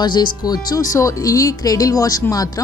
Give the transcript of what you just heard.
Wash చేసుకోవచ్చు. So ఈ cradle wash మాత్రం.